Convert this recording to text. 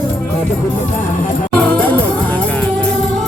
ขอบพระคุณมากๆนะครับได้หมด บรรยากาศนะ